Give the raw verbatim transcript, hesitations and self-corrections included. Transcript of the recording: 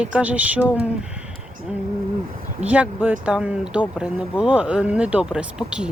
І каже, що м, як би там добре не було, е, не добре, спокійно.